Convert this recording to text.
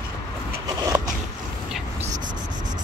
Gel.